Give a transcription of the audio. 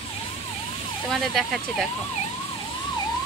তোমাদের দেখাচ্ছি, দেখো।